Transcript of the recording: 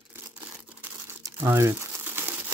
Aa, evet.